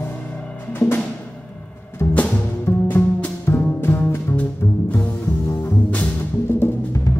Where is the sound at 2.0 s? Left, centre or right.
Left.